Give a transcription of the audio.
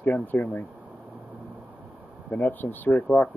Gun to me. Been up since 3 o'clock.